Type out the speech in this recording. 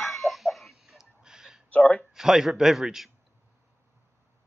Sorry? Favourite beverage?